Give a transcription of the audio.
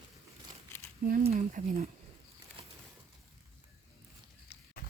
งามๆ ค่ะพี่น้อง